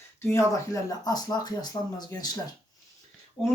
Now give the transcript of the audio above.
Dünyadakilerle asla kıyaslanmaz gençler. Onun